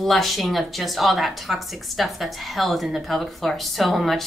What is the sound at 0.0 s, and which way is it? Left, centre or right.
Speech, centre.